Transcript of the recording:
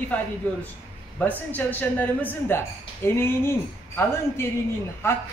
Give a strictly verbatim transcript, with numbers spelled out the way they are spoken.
İfade ediyoruz. Basın çalışanlarımızın da emeğinin, alın terinin hakkı.